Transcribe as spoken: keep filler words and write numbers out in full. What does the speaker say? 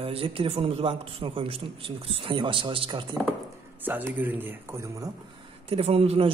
Cep telefonumuzu ben kutusuna koymuştum. Şimdi kutusundan yavaş yavaş çıkartayım. Sadece görün diye koydum bunu. Telefonumuzun